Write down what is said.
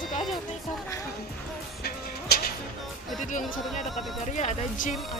Suka aja makeup. Jadi di lantai satunya ada kafetaria, ada gym,